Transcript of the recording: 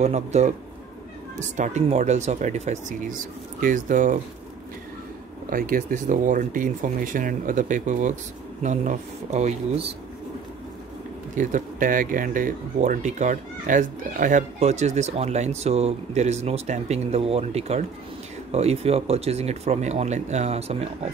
One of the starting models of Edifice series. Here is the, I guess this is the warranty information and other paperwork, none of our use. Here's the tag and a warranty card. As I have purchased this online, so there is no stamping in the warranty card. If you are purchasing it from a online,